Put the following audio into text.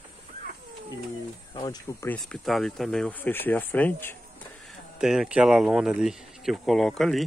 E onde que o príncipe tá ali também eu fechei a frente. Tem aquela lona ali que eu coloco ali.